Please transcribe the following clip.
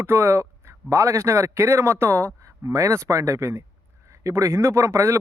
బాలకృష్ణ గారి కెరీర్ మొత్తం minus point అయిపోయింది. ఇప్పుడు హిందూపురం ప్రజలు.